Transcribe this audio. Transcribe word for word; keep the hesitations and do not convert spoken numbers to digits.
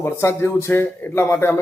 વરસાદ જેવું છે, એટલા માટે અમે.